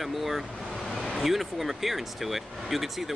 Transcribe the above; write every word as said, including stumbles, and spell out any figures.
A more uniform appearance to it. You can see the